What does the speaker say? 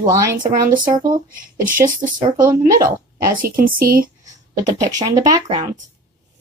Lines around the circle. It's just the circle in the middle, as you can see with the picture in the background.